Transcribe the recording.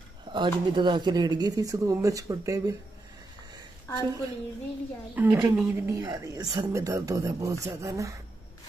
आज मैं इधर आके लेट गई थी इस रूम में छोटे में। आपको नींद ही नहीं आ रही? मुझे नींद नहीं आ रही है, सर में दर्द हो रहा है बहुत ज्यादा ना।